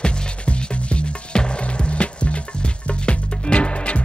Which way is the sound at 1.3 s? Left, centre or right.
Left.